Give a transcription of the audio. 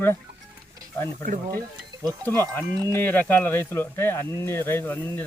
అన్ని మొత్తం అన్ని రకాల రైతులు, అంటే అన్ని రైతులు అన్ని.